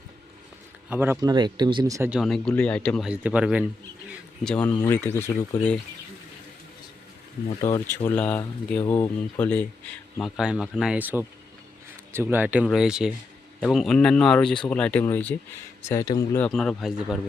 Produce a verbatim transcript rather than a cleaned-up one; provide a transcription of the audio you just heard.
আবার আপনারা একটা মেশিনের সাহায্যে অনেকগুলি আইটেম ভাজতে পারবেন, যেমন মুড়ি থেকে শুরু করে মটর, ছোলা, গেহু, মুগফলি, মাকাই, মাখনা, এসব যেগুলো আইটেম রয়েছে এবং অন্যান্য আরও যে সকল আইটেম রয়েছে সেই আইটেমগুলো আপনারা ভাজতে পারবেন।